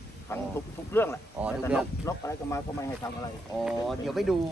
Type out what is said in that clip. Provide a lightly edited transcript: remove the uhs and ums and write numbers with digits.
ทั้งทุกเรื่องแหละ อ๋อทุกเรื่อง แต่นกอะไรก็มาก็ไม่ให้ทำอะไร อ๋อเดี๋ยวไปดู